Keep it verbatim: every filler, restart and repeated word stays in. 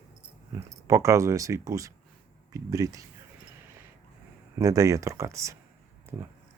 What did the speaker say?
Показує свій пуз підбритий. Не дає торкатися.